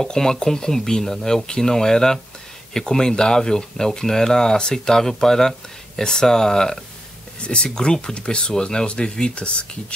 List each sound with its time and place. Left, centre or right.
0.0 s speech: centre
7.3 s speech: left